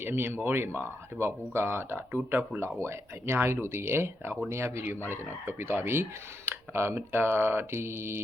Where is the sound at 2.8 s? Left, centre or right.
Right.